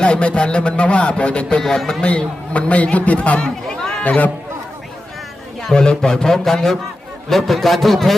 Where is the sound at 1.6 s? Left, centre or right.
Centre.